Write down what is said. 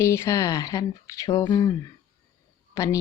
ดีค่ะท่านผู้ชม วันนี้